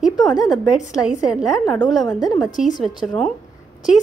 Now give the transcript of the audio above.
இப்போ வந்து அந்த பிரெட் ஸ்லைசரில் நடுவில் வந்து நம்ம சீஸ் வச்சிடுறோம். சீஸ்.